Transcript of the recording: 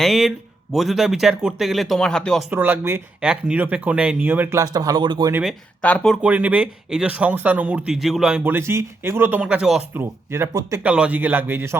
ন্যায়ের বৈধতা বিচার করতে গেলে তোমার হাতে অস্ত্র লাগবে। এক, নিরপেক্ষ ন্যায় নিয়মের ক্লাসটা ভালো করে করে নেবে। তারপর করে নেবে এই যে সংস্থান ও মূর্তি, যেগুলো আমি বলেছি, এগুলো তোমার কাছে অস্ত্র, যেটা প্রত্যেকটা লজিকে লাগবে। এই যে।